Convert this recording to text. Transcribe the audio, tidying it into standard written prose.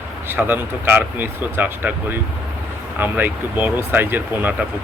সাধারণত কার্প মিশ্র চাষটা করি আমরা একটু বড় সাইজের পোনাটা।